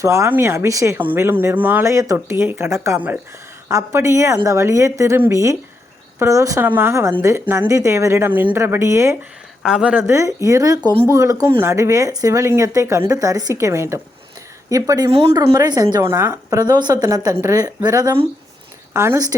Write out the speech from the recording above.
சுவாமி அபிஷேகம் விழும் நிர்மாலய தொட்டியை கடக்காமல் அப்படியே அந்த வழியே திரும்பி பிரதோஷணமாக வந்து நந்தி தேவரிடம் நின்றபடியே அவரது இரு கொம்புகளுக்கும் நடுவே சிவலிங்கத்தை கண்டு தரிசிக்க வேண்டும். இப்படி 3 முறை செஞ்சோன்னா பிரதோஷ தினத்தன்று விரதம் அனுஷ்டி.